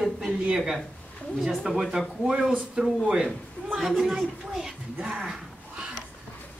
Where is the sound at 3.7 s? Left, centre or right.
Centre.